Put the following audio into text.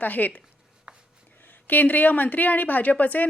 आहेत. केंद्रीय मंत्री आणि भाजपचे.